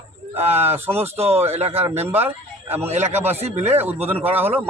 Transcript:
সমস্ত এলাকার মেম্বার এবং এলাকাবাসী মিলে উদ্বোধন করা হলো।